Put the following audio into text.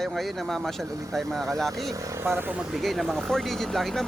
Tayo ngayon, namamasyal ulit tayo mga kalaki para po magbigay ng mga 4-digit lucky number.